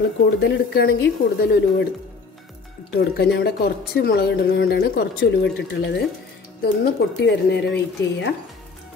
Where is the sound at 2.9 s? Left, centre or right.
Left.